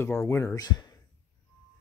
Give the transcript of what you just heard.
Of our winners.